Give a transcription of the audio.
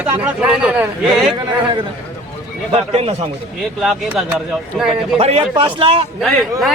बरं, त्यांना सांगू दे. 1,01,000. बरं, एक पाचला. नाही.